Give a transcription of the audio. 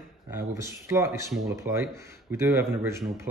With a slightly smaller plate. We do have an original